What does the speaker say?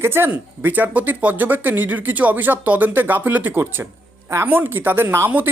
দেখেছেন, বিচারপতির পর্যবেক্ষণ ইডির কিছু অফিসার তদন্তে গাফিলতি করছেন, এমনকি তাদের নামও।